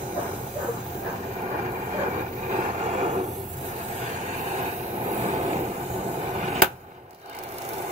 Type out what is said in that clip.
(no speech)